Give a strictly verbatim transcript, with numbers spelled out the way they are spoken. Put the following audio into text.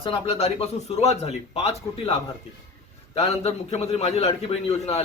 शासन आपल्या दारीपासून सुरुवात झाली, पाच कोटी लाभार्थी. त्यानंतर मुख्यमंत्री माझी लाडकी बहीण योजना आली.